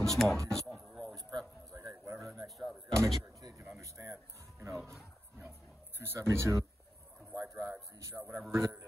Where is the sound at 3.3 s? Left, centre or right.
Right.